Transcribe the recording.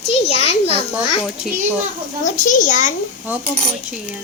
Yan, Mama. Opo, Pochi po. Gucci yan. Opo, Pochi yan.